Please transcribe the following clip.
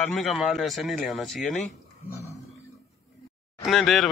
Army का माल ऐसे नहीं ले आना चाहिए, नहीं? इतने देर।